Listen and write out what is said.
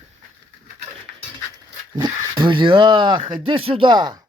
Бляха, іди сюди.